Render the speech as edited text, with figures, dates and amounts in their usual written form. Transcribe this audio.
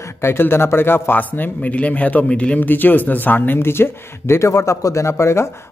Title देना पड़ेगा, first name, middle name है तो मिडिल नेम दीजिए, उसमें सर नेम दीजिए, date of birth आपको देना पड़ेगा।